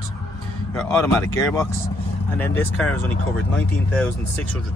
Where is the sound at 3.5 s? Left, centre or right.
Centre.